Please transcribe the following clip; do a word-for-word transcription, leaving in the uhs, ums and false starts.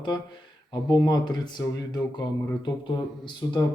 Або матриця у відеокамери. Тобто сюди.